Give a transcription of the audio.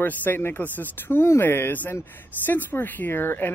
Where St. Nicholas's tomb is, and since we're here and